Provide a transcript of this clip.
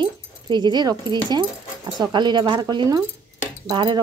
ଫ୍ରିଜରେ ରଖିଦେଇଛେଁ। ଆଉ ସକାଲୁ ଇଟା ବାହାର କଲିନ, ବାହାରେ।